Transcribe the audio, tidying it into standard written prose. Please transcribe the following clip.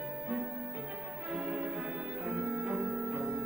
(no speech)